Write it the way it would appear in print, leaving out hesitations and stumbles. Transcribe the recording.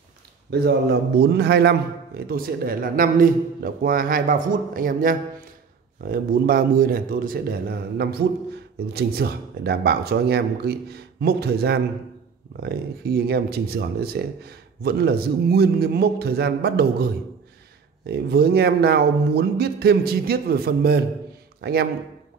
Bây giờ là 4:25, tôi sẽ để là 5 đi, đã qua 2-3 phút anh em nhé. Đấy, 4:30 này tôi sẽ để là 5 phút để chỉnh sửa để đảm bảo cho anh em cái mốc thời gian. Đấy, khi anh em chỉnh sửa nó sẽ vẫn là giữ nguyên cái mốc thời gian bắt đầu gửi. Đấy, với anh em nào muốn biết thêm chi tiết về phần mềm, anh em.